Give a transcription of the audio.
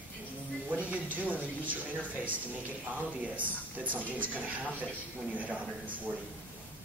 What do you do in the user interface to make it obvious that something's going to happen when you hit 140?